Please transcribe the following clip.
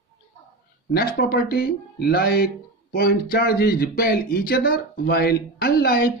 Next property, like point charges repel each other while unlike